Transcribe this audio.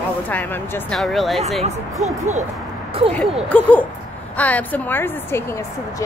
All the time. I'm just now realizing. Yeah, cool, cool. Cool, cool. Cool, cool. So Mars is taking us to the gym.